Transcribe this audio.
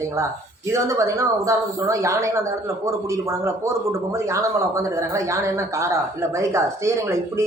சரிங்களா? இது வந்து பார்த்தீங்கன்னா உதாரணத்துக்கு சொன்னால் யானையெல்லாம் அந்த காலத்தில் போர் கூட்டிகிட்டு போனாங்களா, போர் கூட்டு போகும்போது யானை மேலே உட்காந்துருக்காங்களா, யானை என்ன காரா இல்லை பைக்கா, ஸ்டீரிங்கில் இப்படி.